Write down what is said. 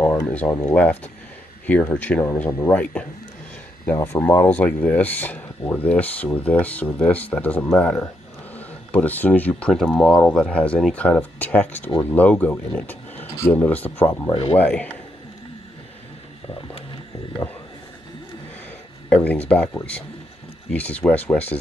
Arm is on the left. Here her chin arm is on the right. Now for models like this, or this, or this, or this, that doesn't matter. But as soon as you print a model that has any kind of text or logo in it, you'll notice the problem right away. Here we go. Everything's backwards. East is west, west is